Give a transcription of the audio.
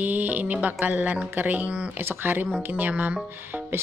Ini bakalan kering esok hari mungkin ya, Mam.